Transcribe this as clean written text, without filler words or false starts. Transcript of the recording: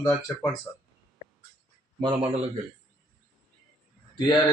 చెప్పండి సార్, మన మండలంకి వెళ్ళి. టీఆర్ఎస్.